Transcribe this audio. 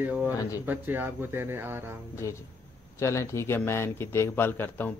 और बच्चे आपको देने आ रहा हूँ। जी जी, चलें ठीक है, मैं इनकी देखभाल करता हूँ।